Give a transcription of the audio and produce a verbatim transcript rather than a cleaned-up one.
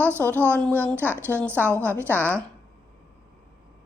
พ่อโสธรเมืองฉะเชิงเทราค่ะพี่จ๋า